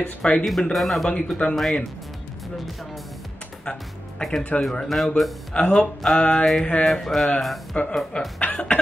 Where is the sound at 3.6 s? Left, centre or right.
Left.